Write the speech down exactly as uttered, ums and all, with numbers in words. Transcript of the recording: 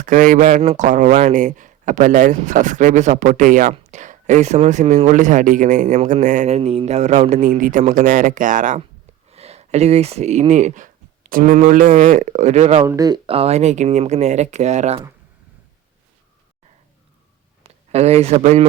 സബ്സ്ക്രൈബറിന് കുറവാണ്. അപ്പോൾ എല്ലാവരും സബ്സ്ക്രൈബ് സപ്പോർട്ട് ചെയ്യാം. ഗൈസ്, നമ്മൾ സ്വിമ്മിംഗ് പൂളിൽ ചാടിക്കണേ. നമുക്ക് നേരെ നീന്താം. ഒരു റൗണ്ട് നീന്തിയിട്ട് നമുക്ക് നേരെ കയറാം. അല്ലെ ഗൈസ്, ഇനി സ്വിമ്മിംഗ് പൂളിൽ ഒരു റൗണ്ട് ആവാനായിക്കണേ. നമുക്ക് നേരെ കയറാം ഗൈസ്. അപ്പം.